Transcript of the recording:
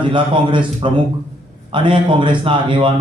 જિલ્લા કોંગ્રેસ પ્રમુખ અને કોંગ્રેસના આગેવાનો.